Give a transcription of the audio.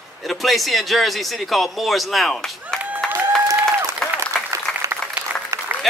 At a place here in Jersey City called Moore's Lounge.